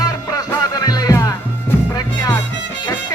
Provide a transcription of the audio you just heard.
ಪ್ರಸಾದ ನಿಲಯ ಪ್ರಖ್ಯಾತ್. ಶಕ್ತಿ.